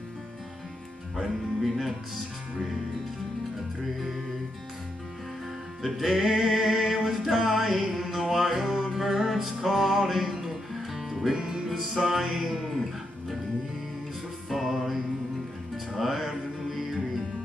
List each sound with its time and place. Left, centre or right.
1.1 s speech: centre
5.8 s music: centre
11.3 s music: centre
11.7 s music: centre
14.5 s music: centre